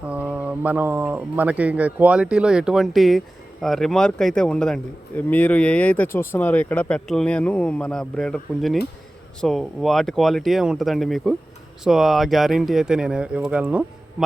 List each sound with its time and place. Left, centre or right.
0.1 s speech: centre